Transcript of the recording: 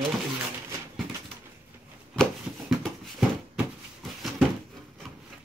Open that.